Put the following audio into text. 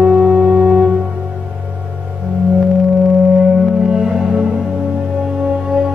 (no speech)